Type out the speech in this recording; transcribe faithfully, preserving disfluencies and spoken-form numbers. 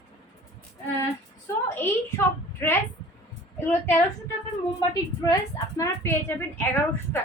So এই সব dress, এগুলো তেরোশো টাকার মোমবাটিক ড্রেস আপনারা পেয়ে যাবেন এগারোশো টাকা।